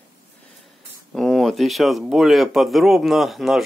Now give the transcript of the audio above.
Вот, и сейчас более подробно наш